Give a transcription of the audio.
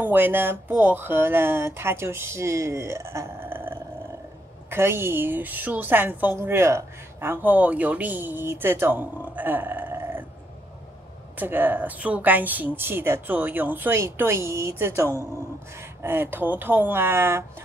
认为呢，薄荷呢，它就是可以疏散风热，然后有利于这种这个疏肝行气的作用，所以对于这种头痛啊。